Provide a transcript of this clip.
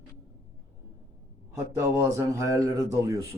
Hatta bazen hayallere dalıyorsun.